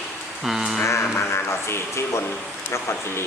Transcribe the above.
อืม มางานรอซีที่บนนครคีรี